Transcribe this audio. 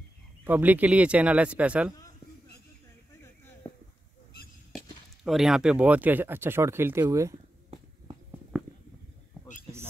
Public के लिए channel है स्पेशल। और यहाँ पे बहुत ही अच्छा शॉट खेलते हुए।